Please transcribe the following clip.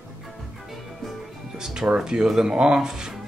Just tore a few of them off.